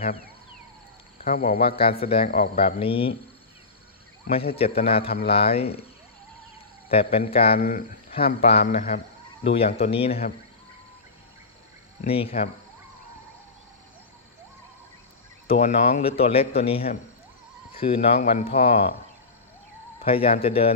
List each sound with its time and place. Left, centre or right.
1.2 s a man's voice: left
4.8 s a man's voice: centre
6.9 s a man's voice: centre
12.0 s a man's voice: centre
15.4 s a man's voice: left
20.0 s a man's voice: centre